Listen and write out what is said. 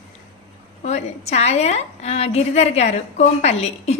ఛాయ గిరిధర్ గారు, కొంపల్లి.